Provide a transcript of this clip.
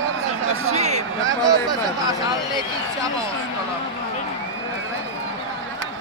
Ma come si fa San Letizia Apostolo?